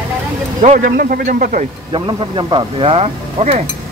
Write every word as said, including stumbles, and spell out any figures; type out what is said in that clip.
Yo, jam enam sampai jam empat coy. Jam enam sampai jam empat ya. Oke.